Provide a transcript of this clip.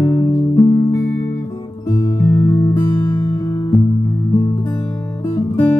(no speech)